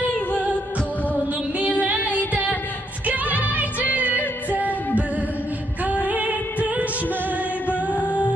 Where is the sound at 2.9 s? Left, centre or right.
Right.